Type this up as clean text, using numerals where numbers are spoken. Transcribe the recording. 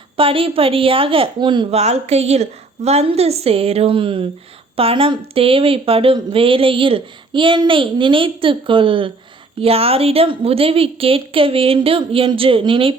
படிப்படியாக உன் வாழ்க்கையில் வந்து சேரும். பணம் தேவைப்படும் வேளையில் என்னை நினைத்துக்கொள். யாரிடம் உதவி கேட்க வேண்டும் என்று.